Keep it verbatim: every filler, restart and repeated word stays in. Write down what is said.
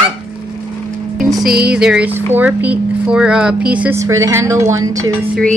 You can see there is four pe four uh, pieces for the handle. One, two, three.